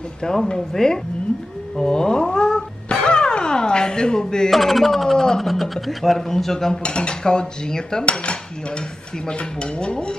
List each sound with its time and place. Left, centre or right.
0.2 s speech: centre
1.8 s cat: centre
4.5 s a sound: centre
5.5 s speech: centre
6.8 s cutlery: centre